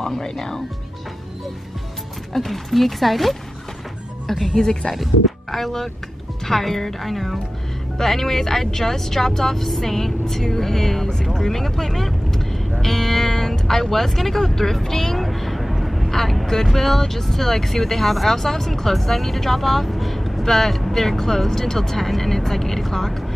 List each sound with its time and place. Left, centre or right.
0.0 s speech: centre
2.3 s speech: centre
4.9 s speech: centre
5.6 s speech: centre